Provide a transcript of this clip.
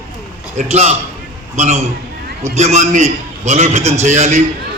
ఎట్లా మనం ఉద్యమాన్ని బలోపేతం చేయాలి.